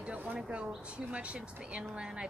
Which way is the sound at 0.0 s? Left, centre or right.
Right.